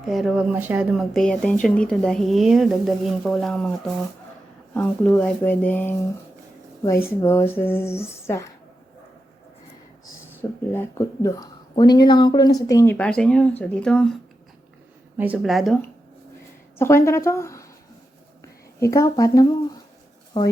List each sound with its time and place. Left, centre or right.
0.0 s speech: centre
4.7 s speech: centre
7.2 s speech: centre
10.7 s speech: centre
15.2 s speech: centre
16.7 s a woman's voice: centre
18.8 s speech: centre